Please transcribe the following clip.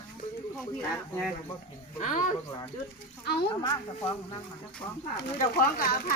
เอา เอา เจ้าของก็เอา